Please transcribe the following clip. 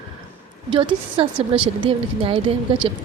జ్యోతిష శాస్త్రంలో శనిదేవునికి న్యాయదేవునిగా చెప్తారు.